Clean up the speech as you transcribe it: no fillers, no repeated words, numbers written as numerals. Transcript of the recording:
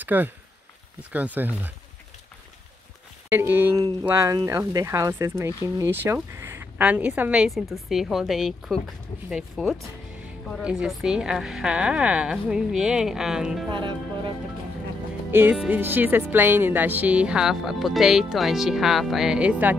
Let's go. Let's go and say hello. In one of the houses making misho, and it's amazing to see how they cook the food. As you see, aha, muy bien. And she's explaining that she have a potato and she have is that.